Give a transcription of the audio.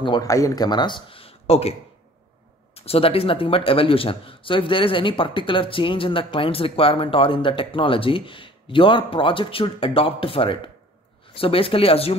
About high-end cameras. Okay. So that is nothing but evolution. So if there is any particular change in the client's requirement or in the technology, your project should adapt for it. So basically assume